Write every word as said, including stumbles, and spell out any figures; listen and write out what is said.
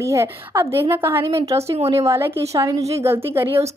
है। अब देखना कहानी में इंटरेस्टिंग होने वाला है कि ईशानी ने जो गलती करी है उस।